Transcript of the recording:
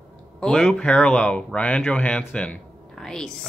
Blue parallel, Ryan Johansen. Nice.